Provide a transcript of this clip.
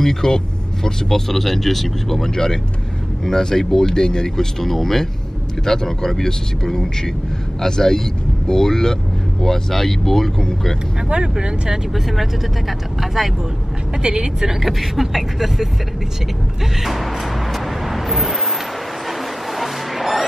L'unico forse posto a Los Angeles in cui si può mangiare un acai bowl degna di questo nome, che tra l'altro non ho ancora capito se si pronunci acai bowl o acai bowl, comunque. Ma qua lo pronunciano tipo sembra tutto attaccato, acai bowl. Infatti all'inizio non capivo mai cosa stessero dicendo.